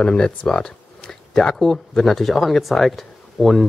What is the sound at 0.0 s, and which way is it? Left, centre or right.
Speech, centre.